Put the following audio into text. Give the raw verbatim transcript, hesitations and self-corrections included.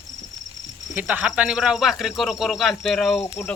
इथं हाताने राव भाकरी करू करू घालतोय राव कुठं.